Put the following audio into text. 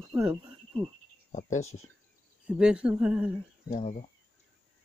Πού; Θα πέσεις. Δεν πέσω. Για να δω.